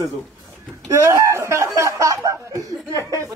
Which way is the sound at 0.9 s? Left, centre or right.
Right.